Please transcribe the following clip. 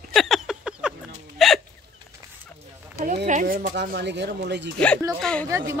Hello friends, मेरे मकान मालिक है रमोले जी के। हम लोग का हो गया दिमाग।